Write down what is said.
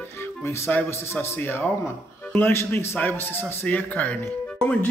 O ensaio você sacia a alma, o lanche do ensaio você sacia a carne. Como